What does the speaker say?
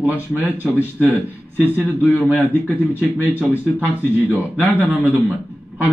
Ulaşmaya çalıştığı, sesini duyurmaya, dikkatimi çekmeye çalıştığı taksiciydi o. Nereden anladın mı?